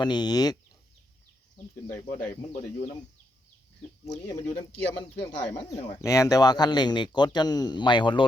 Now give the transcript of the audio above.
ว่านี้อีก มันขึ้นได้บ่ได้มันบ่ได้อยู่น้ำคือหมู่นี้มันอยู่น้ำเกียร์มันเฟืองถ่ายมันจังว่า แม่นแต่ว่าคันเร่งนี่กดจนไหม้หดรถ